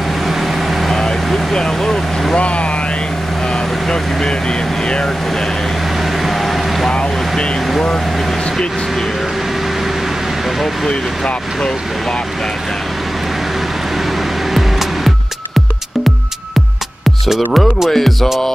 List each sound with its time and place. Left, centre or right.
0.3 s vehicle: centre
0.9 s vehicle: centre
2.3 s vehicle: left
3.5 s speech: centre
6.2 s a sound: centre
6.9 s vehicle: centre
10.9 s speech: centre
17.3 s speech: centre